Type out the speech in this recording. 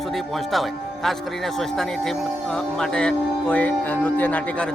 સુધી પહોંચતા હોય, ખાસ કરીને સ્વચ્છતાની થીમ માટે કોઈ નૃત્ય નાટિકા.